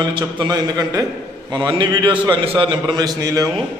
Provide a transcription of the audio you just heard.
మళ్ళీ చెప్తున్నా, ఎందుకంటే మనం అన్ని వీడియోస్లో అన్నిసార్లు ఇన్ఫర్మేషన్ ఇవ్వలేము.